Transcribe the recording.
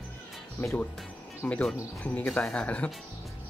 ไม่โดด ไม่โดดนี่ก็ตายห่าแล้ว